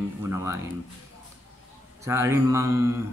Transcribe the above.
Unawain. Sa alinmang